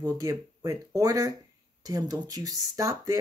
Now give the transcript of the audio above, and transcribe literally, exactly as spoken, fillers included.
Will give an order to him, don't you stop there.